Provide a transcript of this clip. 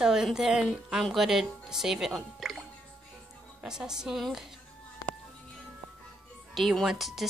So, and then I'm gonna save it on processing. Do you want to